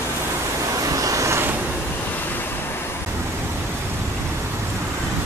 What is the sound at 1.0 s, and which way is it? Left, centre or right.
Vehicle, right.